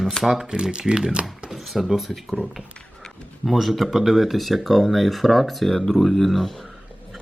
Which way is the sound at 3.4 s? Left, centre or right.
Centre.